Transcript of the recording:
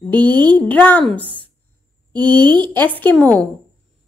D. Drums. E. Eskimo.